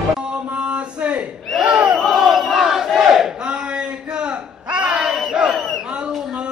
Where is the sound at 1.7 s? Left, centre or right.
Right.